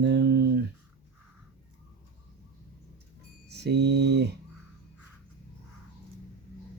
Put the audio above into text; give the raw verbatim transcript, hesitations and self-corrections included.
หนึ่ง สี่